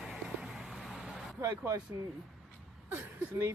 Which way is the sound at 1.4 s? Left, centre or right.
Right.